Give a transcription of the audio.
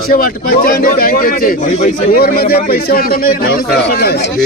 पैसे वाटपाचे आणि बँकेचे बोरमध्ये पैसे वाटताना एक माणूस सापडलाय.